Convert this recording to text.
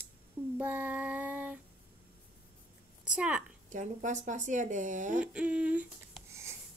Baca. Jangan lupa spasi ya, Dek.